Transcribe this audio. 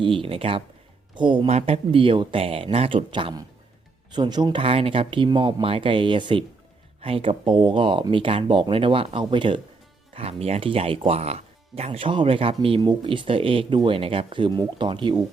อีกนะครับโผล่มาแป๊บเดียวแต่น่าจดจำ ส่วนช่วงท้ายนะครับที่มอบไม้กายสิทธิ์ให้กับโปก็มีการบอกเลยนะว่าเอาไปเถอะ ข้ามีอันที่ใหญ่กว่า อย่างชอบเลยครับ มีมุก Easter egg ด้วยนะครับ คือมุกตอนที่อู